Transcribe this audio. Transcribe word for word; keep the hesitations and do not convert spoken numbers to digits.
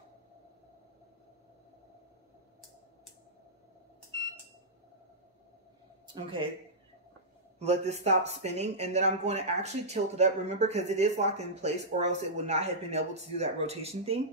Okay, let this stop spinning, and then I'm going to actually tilt it up. Remember, because it is locked in place, or else it would not have been able to do that rotation thing.